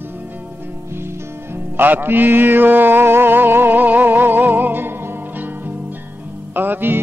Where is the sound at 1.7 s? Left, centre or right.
Right.